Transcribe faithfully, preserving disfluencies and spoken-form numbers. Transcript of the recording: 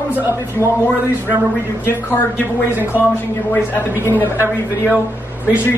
Thumbs up if you want more of these. Remember, we do gift card giveaways and claw machine giveaways at the beginning of every video. Make sure you